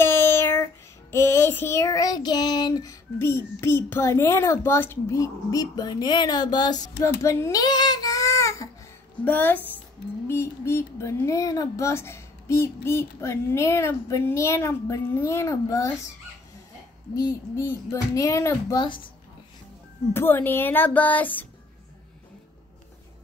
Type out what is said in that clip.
Bear is here again. Beep, beep, banana bus. Beep, beep, banana bus. The banana bus. Beep, beep, banana bus. Beep, beep, banana, banana, banana bus. Beep, beep, banana bus. Banana bus.